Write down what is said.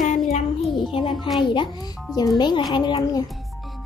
35 hay gì, hay 32 gì đó. Bây giờ mình bén là 25 nha.